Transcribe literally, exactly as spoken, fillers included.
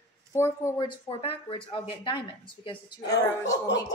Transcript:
Four forwards, four backwards, I'll get diamonds because the two arrows will meet.